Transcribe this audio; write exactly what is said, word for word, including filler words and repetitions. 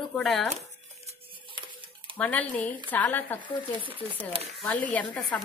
కూడా మనల్ని చాలా తక్కువ చేసి చూసేవాళ్ళు. వాళ్ళు ఎంత.